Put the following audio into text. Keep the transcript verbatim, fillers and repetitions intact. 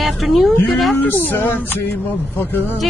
Afternoon, good You afternoon. sexy motherfucker.